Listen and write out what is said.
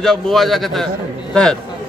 जब मुआवजा के तहत।